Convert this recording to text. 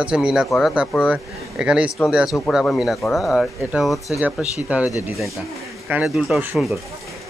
হচ্ছে মিনা করা, তারপরে এখানে স্টোন দেওয়া আছে, উপরে আবার মিনা করা। আর এটা হচ্ছে কি আপনার সীতাহারের যে ডিজাইনটা, কানের দুলটাও সুন্দর।